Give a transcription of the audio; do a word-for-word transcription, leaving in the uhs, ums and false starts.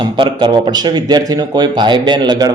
સંપર્ક કરવો પડશે. વિદ્યાર્થીનું કોઈ ભાઈ બહેન લગાડવા.